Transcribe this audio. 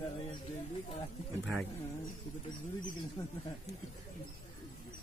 भाग।